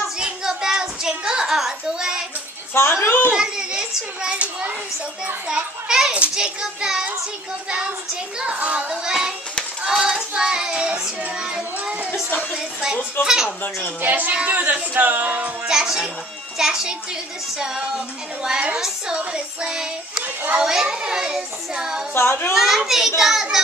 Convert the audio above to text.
Jingle bells, jingle all the way. Sanu! Fun it is to ride a one-horse open sleigh. Hey, jingle bells, jingle bells, jingle all the way. Oh, it's fun it is to ride a one-horse open sleigh. Hey, Dashing through the snow. Dashing through the snow and a one-horse open sleigh. Oh, it is snow. Sanu! Laughing on the